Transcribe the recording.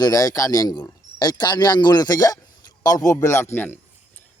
এই কানি আঙ্গুল, এই কানি আঙ্গুলের থেকে অল্প ব্লাড নেন।